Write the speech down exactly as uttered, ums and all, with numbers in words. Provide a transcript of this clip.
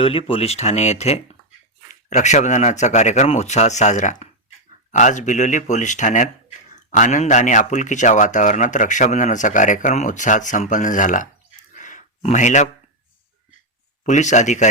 Biloli police Thane येथे रक्षाबंधनाचा कार्यक्रम उत्साहात साजरा. आज बिलोली पोलीस ठाण्यात आनंद आणि आपुलकीच्या वातावरणात रक्षाबंधनाचा कार्यक्रम उत्साहात संपन्न झाला. महिला पोलीस अधिकारी.